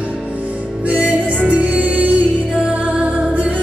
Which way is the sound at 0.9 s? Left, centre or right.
Right.